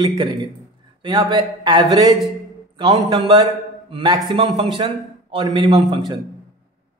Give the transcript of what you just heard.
Click करेंगे तो यहाँ पे average, count number, maximum function और मिनिमम फंक्शन।